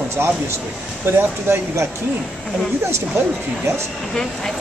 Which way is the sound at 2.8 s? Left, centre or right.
Right.